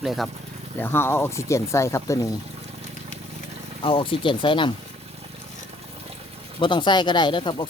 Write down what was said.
เลยครับ แล้วเฮาเอาออกซิเจนใส่ครับตัวนี้ เอาออกซิเจนใส่นำ บ่ต้องใส่ก็ได้เด้อครับ